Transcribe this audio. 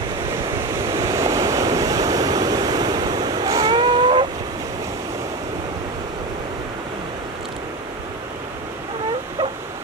(no speech)